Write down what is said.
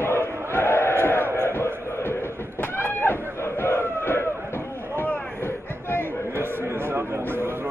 Messi je zapao među.